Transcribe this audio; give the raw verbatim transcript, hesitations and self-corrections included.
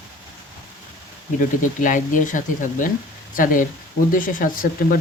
ভিডিওটিতে একটি লাইক দিয়ে সাথেই থাকবেন। যাদের উদ্দেশ্যে সাত সেপ্টেম্বর।